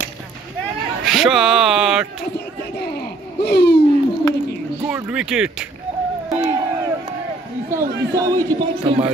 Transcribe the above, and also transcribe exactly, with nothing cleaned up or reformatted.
Shot, good wicket.